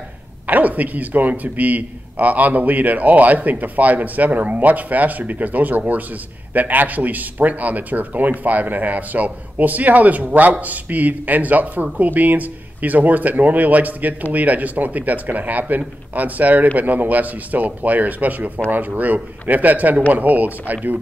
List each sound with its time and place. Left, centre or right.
0.5 s a man's voice: right